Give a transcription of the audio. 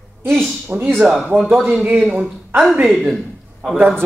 Ich und Isaak wollen dorthin gehen und anbeten und dann